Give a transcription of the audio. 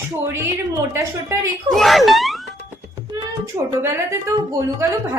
শরীর মোটা সোটা রেখো। ছোটবেলাতে তো গোলুগালু।